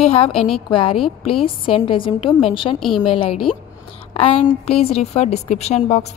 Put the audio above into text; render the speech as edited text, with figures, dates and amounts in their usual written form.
You have any query, please send resume to mention email ID and please refer description box.